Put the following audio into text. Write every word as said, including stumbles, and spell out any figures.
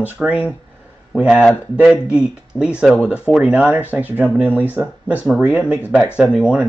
The screen. We have Dead Geek Lisa with the forty-niners. Thanks for jumping in, Lisa. Miss Maria, Meek's back seventy-one and